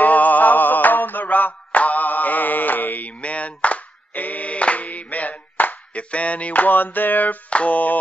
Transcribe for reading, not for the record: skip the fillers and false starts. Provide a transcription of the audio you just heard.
House upon the rock. Amen. Amen. If anyone therefore.